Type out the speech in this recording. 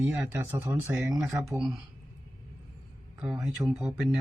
นี้อาจจะสะท้อนแสงนะครับผม ก็ให้ชมพอเป็นแนว